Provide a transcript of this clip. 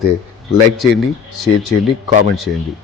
Like చేయండి, share చేయండి, comment చేయండి.